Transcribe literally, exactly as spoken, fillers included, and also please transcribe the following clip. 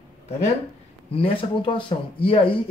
Tá vendo? Nessa pontuação. E aí